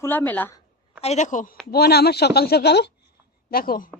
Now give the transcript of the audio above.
খোলামেলা। এই দেখো বোন আমার সকাল সকাল দেখো।